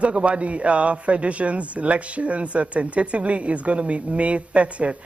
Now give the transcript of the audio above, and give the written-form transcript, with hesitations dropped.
Talk about the federation's elections. Tentatively is going to be May 30th.